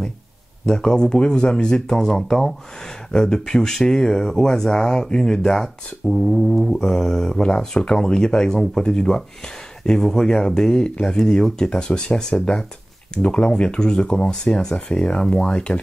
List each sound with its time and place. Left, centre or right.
0.7 s speech: centre